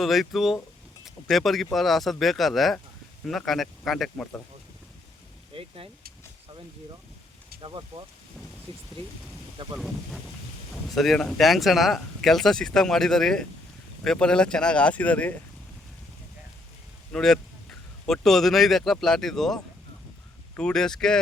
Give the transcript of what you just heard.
ರೈತರು ಪೇಪರ್ ಗೀಪರ್ ಹಾಸೋದು ಬೇಕಾದ್ರೆ ನಿಮ್ಮನ್ನ ಕಾಂಟ್ಯಾಕ್ಟ್ ಮಾಡ್ತಾರೆ. 8970446311. ಸರಿ ಅಣ್ಣ, thanks ಅಣ್ಣ. ಕೆಲಸ ಶಿಸ್ತಾಗಿ ಮಾಡಿದಾರೆ, ಪೇಪರೆಲ್ಲ ಚೆನ್ನಾಗಿ ಹಾಸಿದಾರೆ. ನೋಡಿ, ಒಟ್ಟು 15 ಎಕರೆ ಪ್ಲಾಟ್ ಇದು. 2 ಡೇಸ್ಗೆ.